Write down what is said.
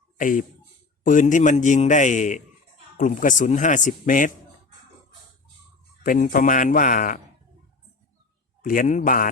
ไอ้ ปืนที่มันยิงได้ กลุ่มกระสุน 50 เมตร เป็นประมาณว่า เหรียญบาท